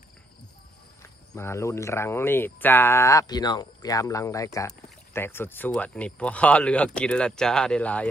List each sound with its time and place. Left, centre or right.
1.3 s speech: centre